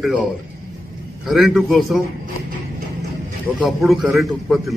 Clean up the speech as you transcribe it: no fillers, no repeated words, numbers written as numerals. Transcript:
కావాలి. కరెంటు కోసం ఒకప్పుడు కరెంటు ఉత్పత్తి.